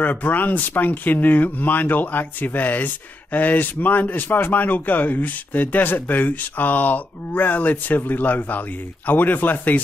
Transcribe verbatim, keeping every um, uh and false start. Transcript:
A brand spanking new Meindl Active Airs. As, mind, as far as Meindl goes, the desert boots are relatively low value. I would have left these.